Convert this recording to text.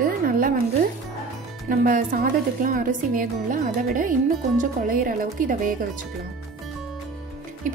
நல்லா வந்து நம்ம சாதத்துக்கெலாம் அரிசி வேகும்ல, அதை விட இன்னும் கொஞ்சம் குழையிற அளவுக்கு இதை வேக வச்சுக்கலாம். இப்போ